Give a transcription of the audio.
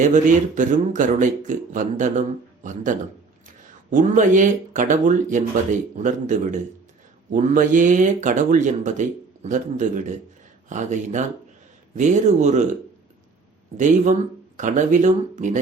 தேவரீர் பெருங்கருணைக்கு வந்தனம் வந்தனம். உண்மையே கடவுள் என்பதை உணர்ந்துவிடு. உண்மையே கடவுள் என்பதை உணர்ந்துவிடு. ஆகையினால் வேறு ஒரு தெய்வம் கனவிலும் நினை.